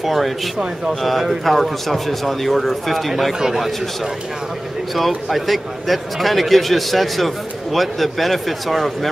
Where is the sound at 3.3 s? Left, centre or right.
Centre.